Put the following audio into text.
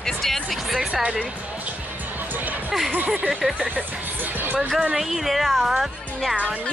It's dancing. She's excited. We're gonna eat it all up now.